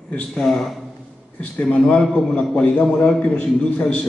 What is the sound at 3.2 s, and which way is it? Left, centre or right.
Speech, centre.